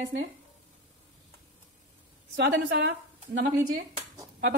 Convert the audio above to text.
इसमें स्वाद अनुसार आप नमक लीजिए और।